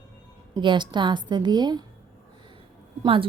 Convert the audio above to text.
গ্যাসটা আস্তে দিয়ে মাছ।